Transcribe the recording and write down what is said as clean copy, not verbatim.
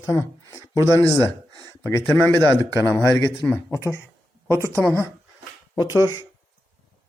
Tamam. Buradan izle. Bak getirmem bir daha dükkana ama. Hayır getirmem. Otur. Otur tamam ha. Otur.